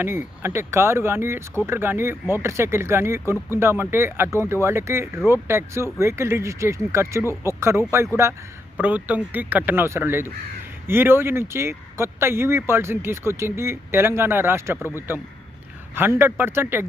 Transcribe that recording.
కానీ, అంటే కారు కానీ, స్కూటర్ కానీ, మోటార్ సైకిల్ కానీ కొనుక్కుందామంటే అటువంటి వాళ్ళకి road tax, vehicle registration ఖర్చులు ఒక్క రూపాయి కూడా ప్రభుత్వంకి కట్టనవసరం లేదు. ఈ రోజు నుంచి కొత్త ఈవీ పాలసీని తీసుకొచ్చింది తెలంగాణ రాష్ట్ర ప్రభుత్వం. 100%.